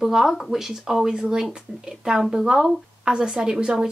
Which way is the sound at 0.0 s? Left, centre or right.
Centre.